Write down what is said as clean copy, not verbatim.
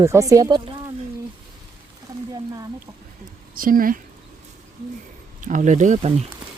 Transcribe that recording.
เขาเสียเบิด ว่ามีประจำเดือนมาไม่ปกติ ใช่ไหม เอาเลยเด้อปะนี่